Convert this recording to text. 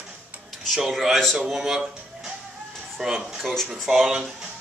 Shoulder ISO warm-up from Coach McFarland.